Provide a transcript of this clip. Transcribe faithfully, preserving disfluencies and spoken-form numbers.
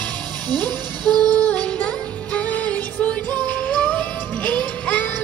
You and I for the light.